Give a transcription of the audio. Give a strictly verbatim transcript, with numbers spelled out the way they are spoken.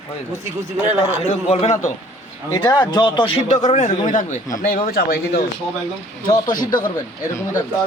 কুচি কুচি করে। এটা বলবে না তো, এটা যত সিদ্ধ করবেন এরকমই থাকবে। আপনি এইভাবে চাবাই খেতে হবে, যত সিদ্ধ করবেন এরকমই থাকবে।